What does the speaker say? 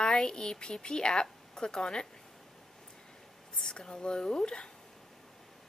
IEPP app. Click on it. It's going to load.